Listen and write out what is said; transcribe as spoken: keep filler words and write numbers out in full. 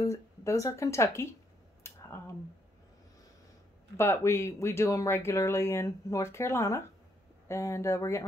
Those are Kentucky. Um, but we, we do them regularly in North Carolina, and uh, we're getting